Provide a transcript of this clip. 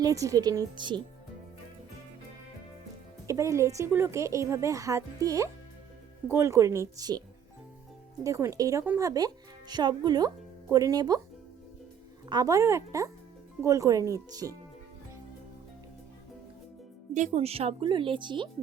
লেচি কেটে নিচ্ছি। এবারে লেচিগুলোকে এইভাবে হাত দিয়ে গোল করে নিচ্ছি। দেখুন, এইরকমভাবে সবগুলো করে নেব। আবারও একটা গোল করে নিচ্ছি। দেখুন, সবগুলো লেচি।